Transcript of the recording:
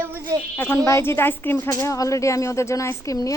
এখন বাইজিদ আইসক্রিম খাবে। অলরেডি আমি ওদের জন্য আইসক্রিম নিয়ে।